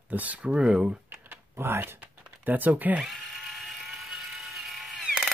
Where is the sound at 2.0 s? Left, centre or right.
Right.